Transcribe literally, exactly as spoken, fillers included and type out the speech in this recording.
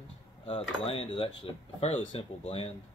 Uh, the gland is actually a fairly simple gland.